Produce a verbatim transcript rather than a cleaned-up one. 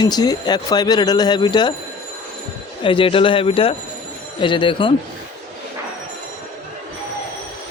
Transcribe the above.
ইঞ্চি এক ফাইভের, এটা হলো হ্যাভিটা। এই যে এটা হলো হ্যাভিটা, এই যে দেখুন।